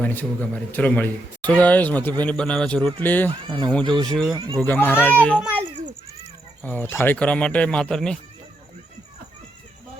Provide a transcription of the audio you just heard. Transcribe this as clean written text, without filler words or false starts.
છે ગોગા મહારાજ. ચલો મળીએ. સો ગાઈસ, મધુભાઈને બનાવે છે રોટલી અને હું જઉં છું ગોગા મહારાજે થાળી કરવા માટે માતરની.